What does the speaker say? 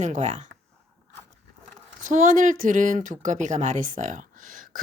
거야. 소원을 들은 두꺼비가 말했어요.